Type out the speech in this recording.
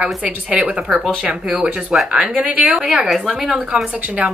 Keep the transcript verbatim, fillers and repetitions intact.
I would say just hit it with a purple shampoo, which is what I'm gonna do. But yeah, guys, let me know in the comment section down